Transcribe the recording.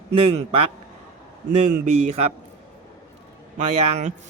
1ปลั๊ก 1B ครับ มายัง